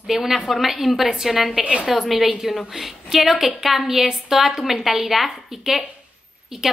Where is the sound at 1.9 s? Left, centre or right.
Centre.